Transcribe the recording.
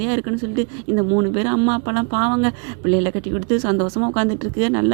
இருக்குன்னு சொல்லிட்டு இந்த 3 பேரும் அம்மா அப்பாலாம் பாவங்க, பிள்ளைகளை கட்டி கொடுத்து சந்தோஷமாக உட்காந்துட்டு இருக்கு. நல்லா.